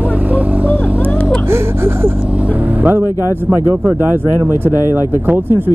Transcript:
By the way, guys, if my GoPro dies randomly today, like the cold seems to be